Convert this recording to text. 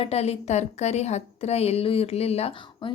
But ಅಲ್ಲಿ ತರಕಾರಿ ಹತ್ತಿರ ಎಲ್ಲೂ ಇರಲಿಲ್ಲ. ಒಂದು.